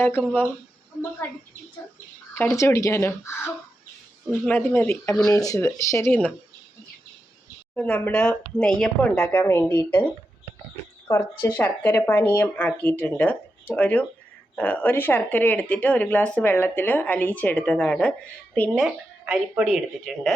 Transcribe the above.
ഉണ്ടാക്കുമ്പോൾ കടിച്ചു പിടിക്കാനോ? മതി മതി അഭിനയിച്ചത്. ശരി എന്നാൽ. നമ്മൾ നെയ്യപ്പം ഉണ്ടാക്കാൻ വേണ്ടിയിട്ട് കുറച്ച് ശർക്കര പാനീയം ആക്കിയിട്ടുണ്ട്. ഒരു ശർക്കര എടുത്തിട്ട് ഒരു ഗ്ലാസ് വെള്ളത്തിൽ അലിയിച്ചെടുത്തതാണ്. പിന്നെ അരിപ്പൊടി എടുത്തിട്ടുണ്ട്.